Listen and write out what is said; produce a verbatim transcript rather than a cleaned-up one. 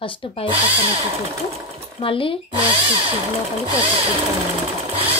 First పై పక్కన ఒక కుట్టు, మళ్ళీ లో స్టిచ్చింగ్ లోపలికి ఒక కుట్టు అనమాట.